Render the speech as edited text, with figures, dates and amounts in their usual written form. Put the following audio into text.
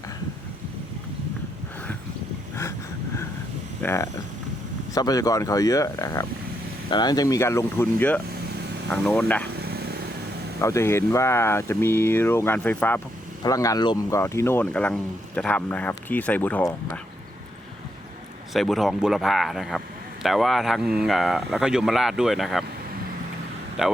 นะฮะ ทรัพยากรเขาเยอะนะครับ ดังนั้นจึงมีการลงทุนเยอะ ทางโน้นนะ เราจะเห็นว่าจะมีโรงงานไฟฟ้าพลังงานลมก็ที่โน่นกำลังจะทำนะครับ ที่ไซบัวทองนะ ไซบัวทองบุรพานะครับ แต่ว่าทางแล้วก็ยมราชด้วยนะครับ แต่